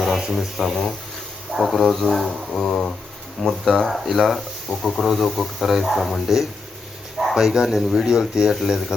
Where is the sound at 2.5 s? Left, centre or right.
Centre.